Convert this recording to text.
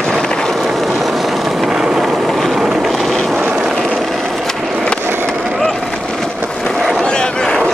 Whatever.